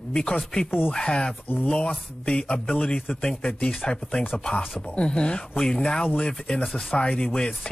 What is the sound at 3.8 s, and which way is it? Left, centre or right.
A woman's voice, left.